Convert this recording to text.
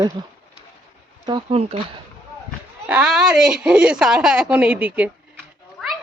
দেখো তখনকার। আরে এই যে সারা এখন এইদিকে।